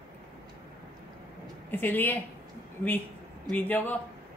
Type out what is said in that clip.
इसीलिए वीडियो को।